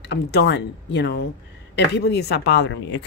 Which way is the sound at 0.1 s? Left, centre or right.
Left.